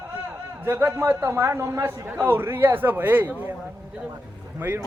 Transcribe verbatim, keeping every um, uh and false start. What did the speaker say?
જગતમાં તમારા નામના સિક્કા ઉરી રહ્યા છે ભાઈ. મયુર.